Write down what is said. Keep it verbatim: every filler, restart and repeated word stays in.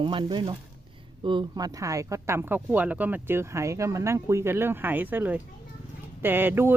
ของมันด้วยเนาะ เออ มาถ่ายเขาตำข้าวคั่วแล้วก็มาเจอไหก็มานั่งคุยกันเรื่องไหซะเลย แต่ดู